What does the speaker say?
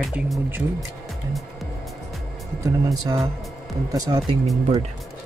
Charging module. Ayan. Ito naman sa punta sa ating mainboard.